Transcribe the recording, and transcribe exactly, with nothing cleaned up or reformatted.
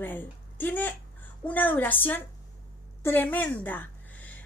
Tiene una duración tremenda.